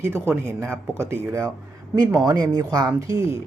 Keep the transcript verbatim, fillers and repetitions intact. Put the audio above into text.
ที่ทุกคนเห็นนะครับ ปกติอยู่แล้ว มีดหมอเนี่ยมีความที่